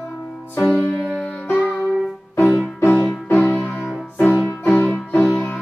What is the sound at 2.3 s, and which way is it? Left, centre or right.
Music, left.